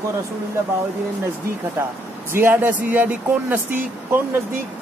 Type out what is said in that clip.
રસૂલુલ્લાહ બાબાજીને નજદીક હતા. ઝિયાદા સે ઝિયાદી કોણ નજદીક, કોણ નજદીક?